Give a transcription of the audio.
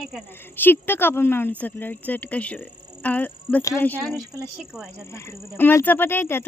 शिकतं का पण माणूस सगळं चट कशी बसल्या? अनुष्काला शिकवायच्यात भाकरी उद्या. मला चपात्या येतात.